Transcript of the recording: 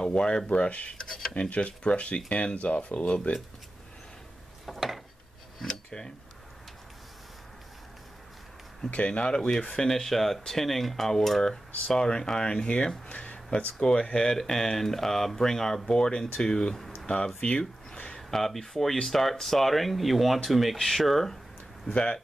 Wire brush and just brush the ends off a little bit. Okay, now that we have finished tinning our soldering iron here, let's go ahead and bring our board into view. Before you start soldering, you want to make sure that